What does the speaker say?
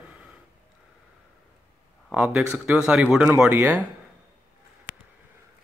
आप देख सकते हो सारी वुडन बॉडी है।